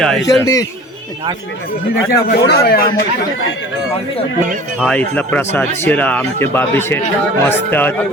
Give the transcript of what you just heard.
Special dish. हा इथला प्रसाद शिरा आमचे बाबी शेठ मस्त.